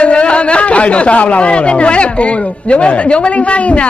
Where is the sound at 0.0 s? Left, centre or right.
Left.